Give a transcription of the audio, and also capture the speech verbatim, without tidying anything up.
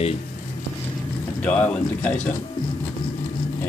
A dial indicator.